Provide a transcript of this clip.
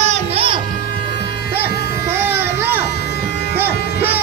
10.